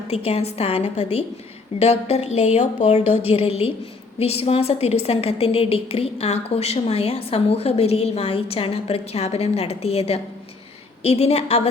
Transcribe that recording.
Vatican സ്ഥാനപതി doctor Leopoldo Girelli വിശ്വാസ തിരുസംഘത്തിന്റെ decree ആഘോഷമായ സമൂഹബലിയിൽ വായിച്ചാണ് പ്രഖ്യാപനം നടത്തിയത്. ഇതിന്.